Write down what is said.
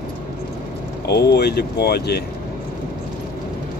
Ou ele pode.